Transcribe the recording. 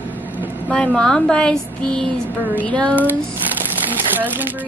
My mom buys these burritos, these frozen burritos.